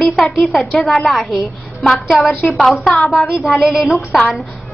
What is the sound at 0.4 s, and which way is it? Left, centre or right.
A woman's voice, centre.